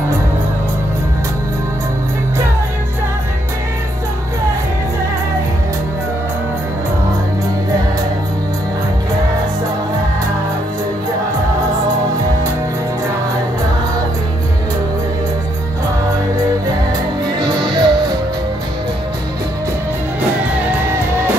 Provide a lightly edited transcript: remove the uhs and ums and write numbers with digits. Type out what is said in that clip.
And girl, you're driving me so crazy. I guess I'll have to go. Not loving you is harder than you know.